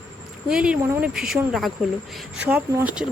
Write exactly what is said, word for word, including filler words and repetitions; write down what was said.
কোয়েলির মনে মনে ভীষণ রাগ হলো, সব নষ্টের।